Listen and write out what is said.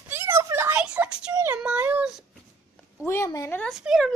Speed of light 6 trillion miles. Wait a minute, the speed of